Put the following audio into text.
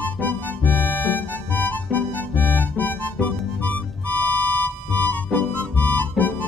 (no speech)